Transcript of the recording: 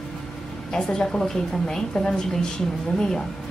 Essa eu já coloquei também, tá vendo os ganchinhos ali, ó?